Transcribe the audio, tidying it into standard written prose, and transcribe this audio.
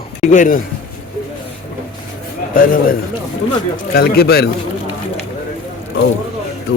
വരുന്നു വരുന്നു വരുന്നു, കലക്കിപ്പായിരുന്നു. ഓ.